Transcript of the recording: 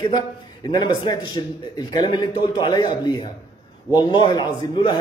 كده ان أنا ما سمعتش الكلام اللي انت قلته عليا قبليها، والله العظيم لولا.